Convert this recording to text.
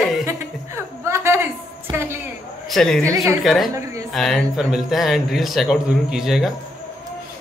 बस चलिए reel shoot करें एंड फिर मिलते हैं। And reels checkout जरूर कीजिएगा।